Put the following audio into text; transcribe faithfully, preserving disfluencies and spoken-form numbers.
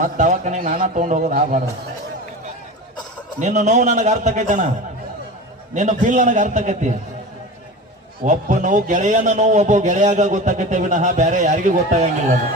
ಮತ್ ದವಾಖಾನೆಗೆ ನಾನಾ ತಗೊಂಡ್ ಹೋಗೋದು ಆಗಬಾರ್ದು. ನಿನ್ನ ನೋವು ನನಗೆ ಅರ್ಥ ಆಕೈತನ, ನಿನ್ನ ಫೀಲ್ ನನಗೆ ಅರ್ಥ ಆಕೈತಿ. ಒಬ್ಬ ನೋವು, ಗೆಳೆಯನ ನೋವು ಒಬ್ಬ ಗೆಳೆಯಾಗ ಗೊತ್ತಾಕೈತೆ ವಿನಃ ಬೇರೆ ಯಾರಿಗೂ ಗೊತ್ತಾಗಂಗಿಲ್ಲ ಅದು.